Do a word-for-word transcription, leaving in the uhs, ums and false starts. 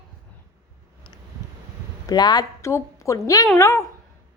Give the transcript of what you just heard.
ปลาจุบคนยิ่งเนาะ.